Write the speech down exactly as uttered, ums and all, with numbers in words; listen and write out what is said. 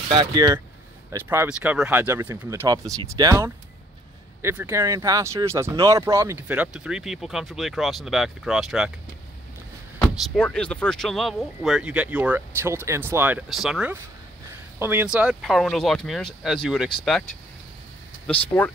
Back here, nice privacy cover, hides everything from the top of the seats down. If you're carrying passengers, that's not a problem. You can fit up to three people comfortably across in the back of the Crosstrek. Sport is the first trim level where you get your tilt and slide sunroof. On the inside, power windows, locked mirrors, as you would expect. The Sport